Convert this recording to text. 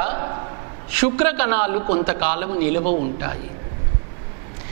శుక్రకణాలు కొంతకాలం నిలువ ఉంటాయి.